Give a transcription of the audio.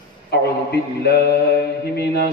أعوذ بالله من.